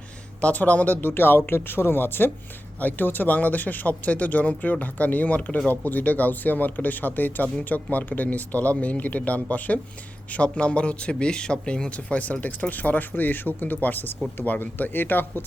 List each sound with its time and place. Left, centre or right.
0.4 s a man's voice: left